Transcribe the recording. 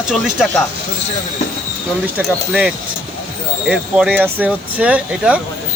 40 টাকা, 40 টাকা প্লেট। এরপরে আছে হচ্ছে এটা।